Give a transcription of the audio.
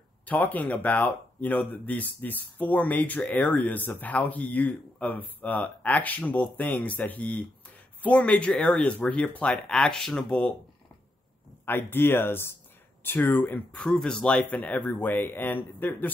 Talking about, you know, these four major areas of how he used, of actionable things that he, four major areas where he applied actionable ideas to improve his life in every way. And there's